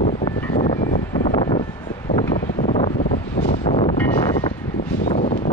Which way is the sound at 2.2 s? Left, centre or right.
Centre.